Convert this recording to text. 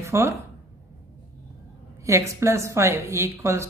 4 x plus 5 equals.